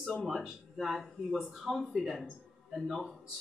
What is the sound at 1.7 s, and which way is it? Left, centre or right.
A man's voice, centre.